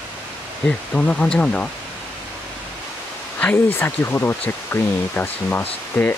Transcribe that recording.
え、どんな感じなんだ？はい、先ほどチェックインいたしまして、